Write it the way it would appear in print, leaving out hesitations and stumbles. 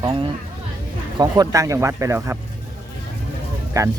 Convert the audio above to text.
ของคนต่างจังหวัดไปแล้วครับ การ